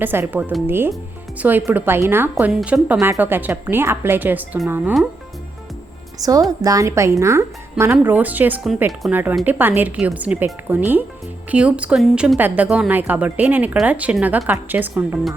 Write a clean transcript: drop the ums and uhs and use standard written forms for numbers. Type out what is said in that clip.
సరిపోతుంది. సో ఇప్పుడు పైన కొంచెం టొమాటో కెచప్ని అప్లై చేస్తున్నాను. సో దానిపైన మనం రోస్ట్ చేసుకుని పెట్టుకున్నటువంటి పన్నీర్ క్యూబ్స్ని పెట్టుకుని, క్యూబ్స్ కొంచెం పెద్దగా ఉన్నాయి కాబట్టి నేను ఇక్కడ చిన్నగా కట్ చేసుకుంటున్నాను.